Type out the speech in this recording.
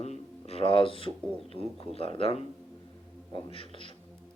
Razı olduğu kullardan olmuş olur.